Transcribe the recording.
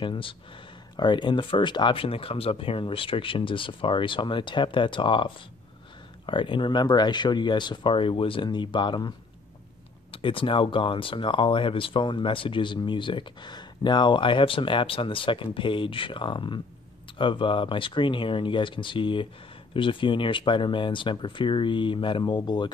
Alright, and the first option that comes up here in restrictions is Safari, so I'm going to tap that to off. Alright, and remember I showed you guys Safari was in the bottom. It's now gone, so now all I have is phone, messages, and music. Now I have some apps on the second page of my screen here, and you guys can see there's a few in here: Spider-Man, Sniper Fury, Madden Mobile,